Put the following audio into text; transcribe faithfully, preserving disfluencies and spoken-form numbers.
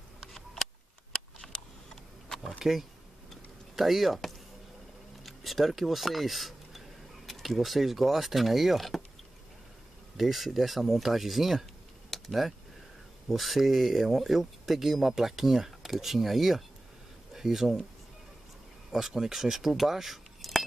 Ok? Tá aí, ó. Espero que vocês que vocês gostem aí, ó, desse, dessa montagenzinha, né? Você, eu peguei uma plaquinha que eu tinha aí, ó, fiz um, as conexões por baixo.